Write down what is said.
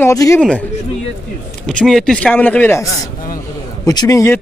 Hojiga buni? 3700. 3700 kamini qilib berasiz. 3700.